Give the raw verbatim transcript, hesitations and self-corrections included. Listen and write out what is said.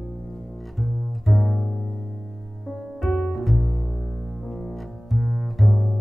(no speech)